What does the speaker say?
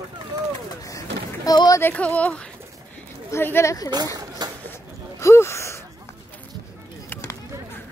और वो देखो वो भाई गला खड़े हैं।